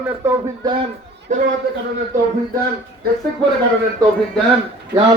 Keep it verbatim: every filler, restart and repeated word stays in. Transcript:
তৌফিক দেন, তেলাওয়াতে কাটানোর তৌফিক দেন, ইস্তিগফারে কাটানোর তৌফিক দেন। ইয়া।